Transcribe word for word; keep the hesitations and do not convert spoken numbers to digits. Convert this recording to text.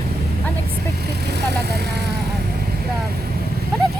Unexpected din talaga na ano, grabe. Palagi.